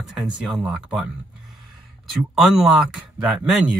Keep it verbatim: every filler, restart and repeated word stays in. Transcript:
Hence the unlock button. To unlock that menu,